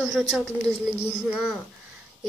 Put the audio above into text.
Hru celkem dost lidí zná.